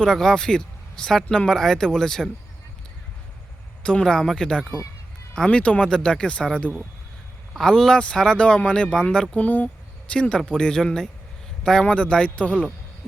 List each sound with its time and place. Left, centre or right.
0.0 s speech: centre
3.8 s speech: centre
7.5 s speech: centre
9.3 s speech: left